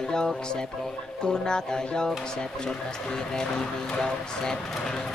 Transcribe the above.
Joksep, Tunata joksep, Sotasti remini joksep.